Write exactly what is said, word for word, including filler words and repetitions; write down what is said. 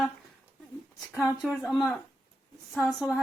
Çıkartıyoruz ama sağ sola.